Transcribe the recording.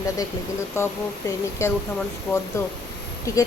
দেখলে, কিন্তু তবু ট্রেনে কি আর উঠা মানুষ বদ্ধ? টিকিট।